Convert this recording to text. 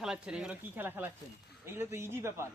খেলাচ্ছেন? এগুলো কি খেলা খেলাচ্ছেন? এগুলো তো ইজি ব্যাপার।